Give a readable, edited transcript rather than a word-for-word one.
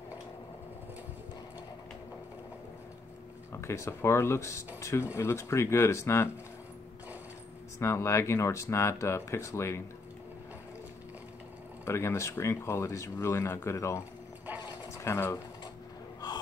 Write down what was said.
Okay, so far it looks pretty good. It's not lagging or it's not pixelating. But again, the screen quality is really not good at all. It's kind of